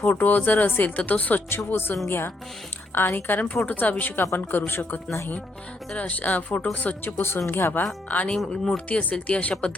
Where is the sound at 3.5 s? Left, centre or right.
Left.